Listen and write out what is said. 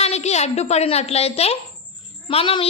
అడ్డుపడినట్లయితే మనం.